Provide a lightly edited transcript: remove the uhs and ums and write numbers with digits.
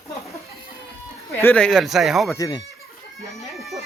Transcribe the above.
คือได้เอื้อนใส่เฮาบัดทีนี้ เสียงแม่งสด